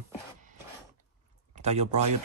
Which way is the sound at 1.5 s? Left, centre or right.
Centre.